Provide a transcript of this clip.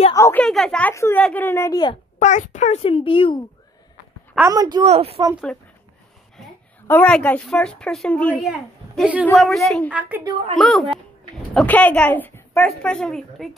Yeah, okay, guys. Actually, I got an idea. First person view. I'm going to do a front flip. All right, guys. First person view. Oh, yeah. This is what we're seeing. I could do it on Move. Okay, guys. First person view. 3,